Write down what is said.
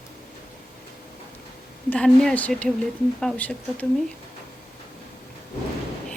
धान्य असे ठेवलेत, पाहू शकता तुम्ही.